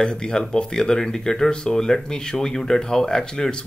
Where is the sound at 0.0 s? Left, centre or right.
Centre.